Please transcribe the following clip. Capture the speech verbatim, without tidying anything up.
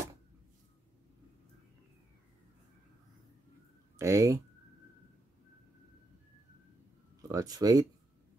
Okay. Let's wait.